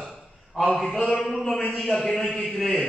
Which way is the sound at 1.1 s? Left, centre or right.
Centre.